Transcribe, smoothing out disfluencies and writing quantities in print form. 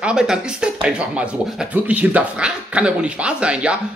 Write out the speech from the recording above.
Arbeit, dann ist das einfach mal so. Das wird nicht hinterfragt, kann ja wohl nicht wahr sein, ja?